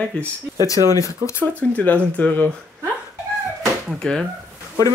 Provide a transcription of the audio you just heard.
Kijk eens. Heb je dat nog niet verkocht voor €20.000? Huh? Oké.